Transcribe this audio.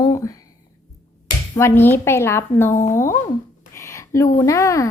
วันนี้ไปรับน้อง ลูน่า